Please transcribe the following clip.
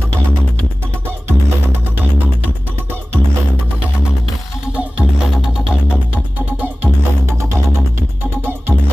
(no speech)